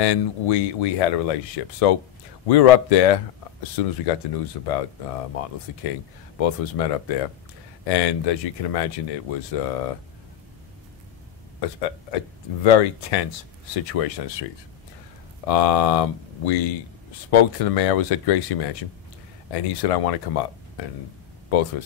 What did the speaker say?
And we had a relationship. So we were up there as soon as we got the news about Martin Luther King. Both of us met up there. And as you can imagine, it was a very tense situation on the streets. We spoke to the mayor, was at Gracie Mansion, and he said, I want to come up. And both of us.